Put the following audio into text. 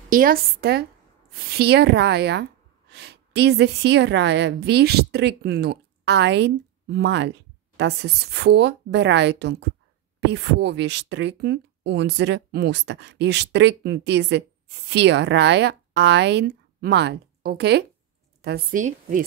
Erste vier Reihe. Diese vier Reihe, wir stricken nur einmal. Das ist Vorbereitung, bevor wir stricken unsere Muster. Wir stricken diese vier Reihen einmal, okay? Dass Sie wissen.